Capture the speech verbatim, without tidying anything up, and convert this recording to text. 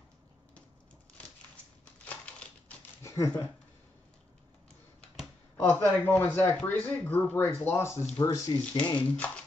Authentic moment, Zach Parise. Group breaks losses versus gain.